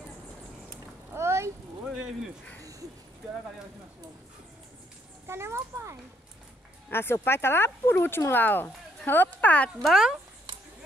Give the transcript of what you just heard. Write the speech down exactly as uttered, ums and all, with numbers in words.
Oi. Oi, aí, Vinícius. Esperar a galera aqui na sala. Cadê meu pai? Ah, seu pai tá lá por último lá, ó. Opa, tudo bom?